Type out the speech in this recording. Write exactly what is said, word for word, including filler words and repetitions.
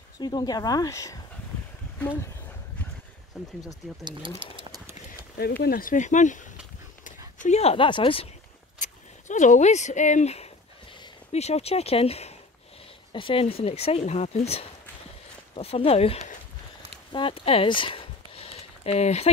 So you don't get a rash. Come on. Sometimes there's deer down there. Right, we're going this way, come on. So yeah, that's us. So as always, um, we shall check in if anything exciting happens. But for now, that is uh, thank